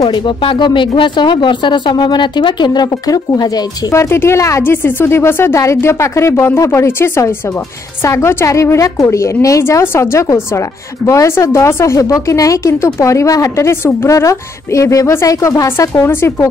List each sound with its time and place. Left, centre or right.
0.1 s speech: left
3.9 s a woman's voice: left